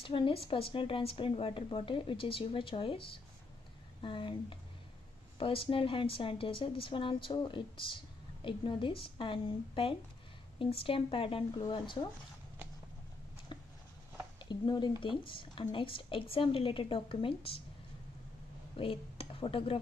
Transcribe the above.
Next one is personal transparent water bottle, which is your choice, and personal hand sanitizer. This one also, it's ignore this. And pen, ink stamp pad and glue also, ignoring things. And next, exam related documents with photograph.